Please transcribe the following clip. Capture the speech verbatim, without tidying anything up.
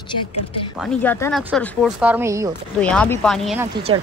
Check करते हैं। पानी जाता है ना अक्सर स्पोर्ट्स कार में यही होता है, तो यहाँ भी पानी है ना कीचड़।